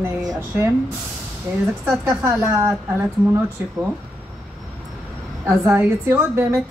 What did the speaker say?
השם. זה קצת ככה על התמונות שפה. אז היצירות באמת.